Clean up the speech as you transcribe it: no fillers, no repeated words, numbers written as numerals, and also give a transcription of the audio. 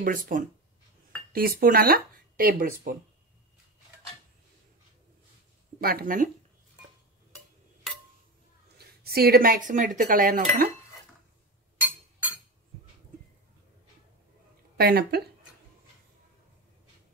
Table spoon, teaspoon അല്ല, table spoon. Watermelon seed maximum എടുത്ത് കളയാൻ നോക്കണം. പൈനാപ്പിൾ.